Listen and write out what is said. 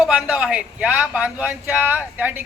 बांधव आहेत, या बांधवांच्या त्या ठिकाणी.